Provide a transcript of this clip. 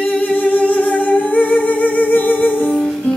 (no speech)